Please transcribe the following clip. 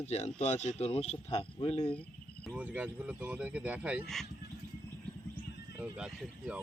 জ্যান্ত আছে, তরমুজটা থাক বুঝলি। তরমুজ গাছগুলো তোমাদেরকে দেখাই, গাছের কি।